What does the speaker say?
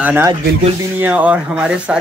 अनाज बिल्कुल भी नहीं है और हमारे सारे।